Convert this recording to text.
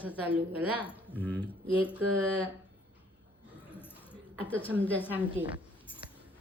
चालू केला. एक आता समजा सांगते.